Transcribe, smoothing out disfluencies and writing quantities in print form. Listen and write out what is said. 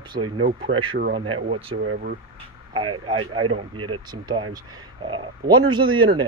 Absolutely no pressure on that whatsoever. I don't get it sometimes. Wonders of the internet.